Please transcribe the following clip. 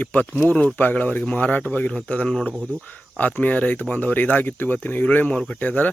2300 ರೂಪಾಯಿಗಳವರೆಗೆ ಮಾರಾಟವಾಗಿರುವಂಥದ್ದನ್ನು ನೋಡಬಹುದು. ಆತ್ಮೀಯ ರೈತ ಬಾಂಧವರು, ಇದಾಗಿತ್ತು ಇವತ್ತಿನ ಈರುಳ್ಳಿ ಮಾರುಕಟ್ಟೆ ದರ.